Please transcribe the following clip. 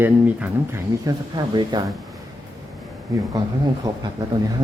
ย็นมีถังน้ำแข็งมีเครื่องซักผ้าบริการ มีอุปกรณ์ค่อนข้างครบครับ และตรงนี้ห้อง